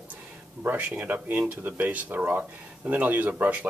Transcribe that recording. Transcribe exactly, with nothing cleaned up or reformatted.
Brushing it up into the base of the rock, and then I'll use a brush like